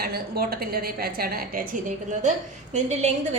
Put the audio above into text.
ബോട്ടത്തിന്റെ അതേ പാച്ചാണ് അറ്റാച്ച് ചെയ്തേക്കുന്നത്. ഇതിന്റെ ലെങ്ത്.